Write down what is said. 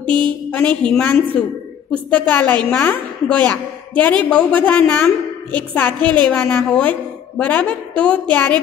અને હિમાંશુ પુસ્તકાલયમાં ગયા. જ્યારે બહુ બધા નામ એક સાથે લેવાના હોય, બરાબર, તો ત્યારે.